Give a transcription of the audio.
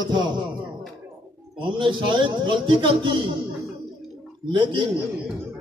था, हमने शायद गलती कर दी, लेकिन।